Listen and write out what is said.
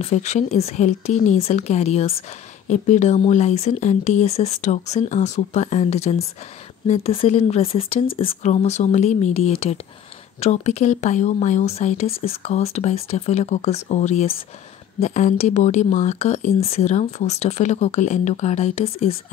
Infection is healthy nasal carriers. Epidermolysin and TSS toxin are superantigens. Methicillin resistance is chromosomally mediated. Tropical pyomyositis is caused by Staphylococcus aureus. The antibody marker in serum for staphylococcal endocarditis is